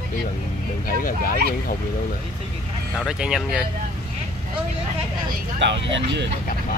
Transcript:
Đi bằng đường thủy là gửi nguyên thùng gì luôn nè. Tàu đó chạy nhanh ghê. Tàu chạy nhanh dưới.